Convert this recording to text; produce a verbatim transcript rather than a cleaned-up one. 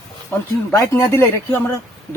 On কি bike নিয়ে দিলে এটা কি আমরা?